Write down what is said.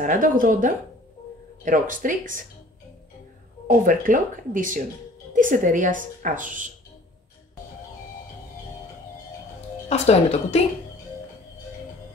4080 ROG Strix Overclock Edition της εταιρείας Asus. Αυτό είναι το κουτί.